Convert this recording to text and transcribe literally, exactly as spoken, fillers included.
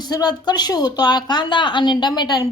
શરૂઆત કરશું તો આ કાંદા અને ટમેટાની.